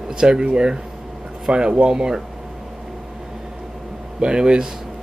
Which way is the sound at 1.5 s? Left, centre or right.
Right.